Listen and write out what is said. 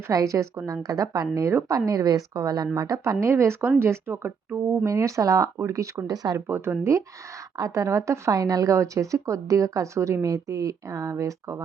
Fry చేసుకున్నాం కదా పన్నీరు వేసుకోవాలన్నమాట. పన్నీర్ వేసుకొని జస్ట్ ఒక 2 మినిట్స్ అలా ఉడికించుకుంటే సరిపోతుంది. ఆ తర్వాత ఫైనల్గా వచ్చేసి కొద్దిగా కసూరి మేతి వేసుకోవాలి.